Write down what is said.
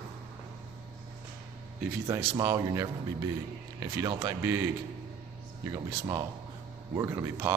If you think small, you're never going to be big. And if you don't think big, you're going to be small. We're going to be positive.